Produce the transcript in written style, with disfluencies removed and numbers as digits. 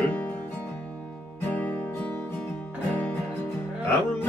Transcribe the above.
I remember.